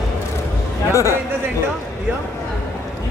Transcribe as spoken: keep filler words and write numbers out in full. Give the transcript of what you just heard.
यहाँ पे in the center, here.